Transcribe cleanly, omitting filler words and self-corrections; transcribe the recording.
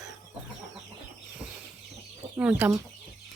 Ну, там.